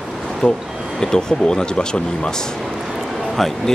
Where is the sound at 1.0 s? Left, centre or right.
Centre.